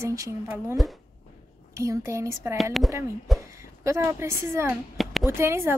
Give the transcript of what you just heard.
Presentinho pra Luna. E um tênis pra ela e um pra mim. Porque eu tava precisando. O tênis da